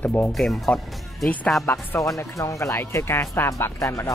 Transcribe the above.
ដំបូងគេបំផុតនេះ Starbucks នៅក្នុងកន្លែងធ្វើការ Starbucks តែម្ដង។